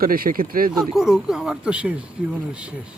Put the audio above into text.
করে সেক্ষেত্রে যদি করুক, আমার তো শেষ, জীবনের শেষ।